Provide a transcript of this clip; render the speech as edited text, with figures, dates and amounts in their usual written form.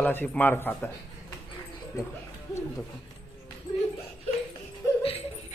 सिर्फ मार खाता है। देखो देखो।